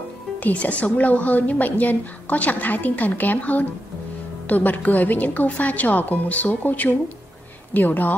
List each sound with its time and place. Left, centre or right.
0.4 s a woman's voice: left